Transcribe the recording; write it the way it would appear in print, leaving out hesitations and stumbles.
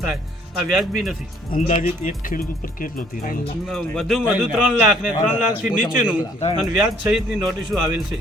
થાય. આ વ્યાજબી નથી. અંદાજિત એક ખેડૂત ઉપર કેટલો ધિરાણ? વધુ વધુ 3 લાખ ને 3 લાખથી નીચેનું અને વ્યાજ સહિતની નોટિસો આવેલ છે.